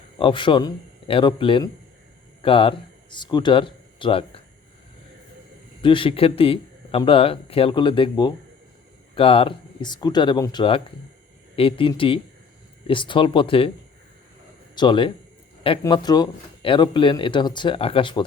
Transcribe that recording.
Option aeroplane, car, scooter, truck. প্রিয় শিক্ষার্থী, আমরা খেয়াল করলে দেখব কার, স্কুটার এবং ট্রাক এই তিনটি স্থলপথে চলে, একমাত্র এরোপ্লেন এটা হচ্ছে আকাশপথে।